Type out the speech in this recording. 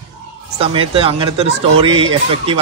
സമയത്ത് അങ്ങനത്തെ ഒരു സ്റ്റോറി എഫക്റ്റീവ്.